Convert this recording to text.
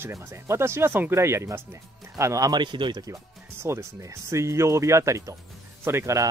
しれません。私はそんくらいやりますね。あまりひどい時は。そうですね。水曜日あたりと、それから